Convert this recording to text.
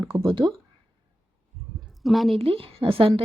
ಮಾಡ್ಕೋಬೋದು. ನಾನಿಲ್ಲಿ ಸನ್ರೈಸ್.